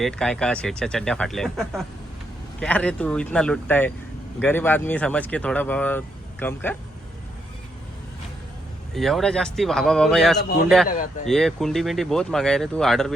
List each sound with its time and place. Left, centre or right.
0.0 s speech: centre
9.0 s speech: centre
10.8 s speech: left
11.3 s speech: centre